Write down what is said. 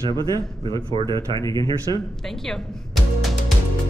Up with you. We look forward to talking to you again here soon. Thank you.